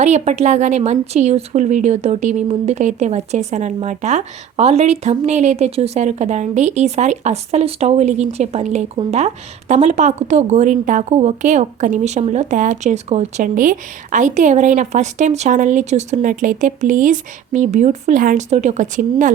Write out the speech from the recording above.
మరి ఎప్పట్లాగానే మంచి యూస్ఫుల్ వీడియోతోటి మీ ముందుకైతే వచ్చేసానమాట. ఆల్రెడీ థంబ్నెయిల్ అయితే చూశారు కదా అండి. ఈసారి అస్సలు స్టవ్ వెలిగించే పని లేకుండా తమలపాకుతో గోరింటాకు ఒకే ఒక్క నిమిషంలో తయారు చేసుకోవచ్చండి. అయితే ఎవరైనా ఫస్ట్ టైం ఛానల్ని చూస్తున్నట్లయితే please me beautiful hands తోటి ఒక చిన్న